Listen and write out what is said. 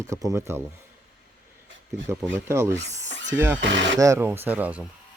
Пілка по металу. Пілка по металу з цвяхом, з деревом, все разом.